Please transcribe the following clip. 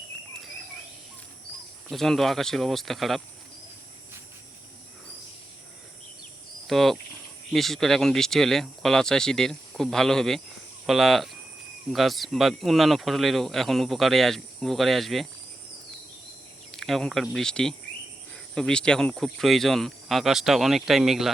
প্রচণ্ড আকাশের অবস্থা খারাপ। তো বিশেষ করে এখন বৃষ্টি হলে কলা চাষিদের খুব ভালো হবে, কলা গাছ বা অন্যান্য ফসলেরও এখন উপকারে আসবে এখনকার বৃষ্টি। তো বৃষ্টি এখন খুব প্রয়োজন। আকাশটা অনেকটাই মেঘলা।